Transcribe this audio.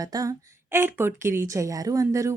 తర్వాత ఎయిర్పోర్ట్కి రీచ్ అయ్యారు అందరూ.